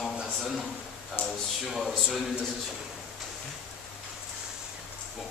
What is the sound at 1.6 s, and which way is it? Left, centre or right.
Speech, centre.